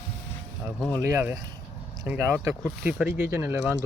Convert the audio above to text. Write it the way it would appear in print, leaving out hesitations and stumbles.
હવે હું લઈ આવે, કેમ કે આ વખતે ખૂટથી ફરી ગઈ છે ને એટલે વાંધો.